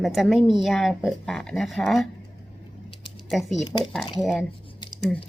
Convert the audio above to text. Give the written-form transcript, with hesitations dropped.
มันจะไม่มียางเปิดปะนะคะ แต่สีเปิดปะแทน